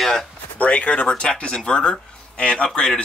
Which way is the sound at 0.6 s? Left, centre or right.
Left.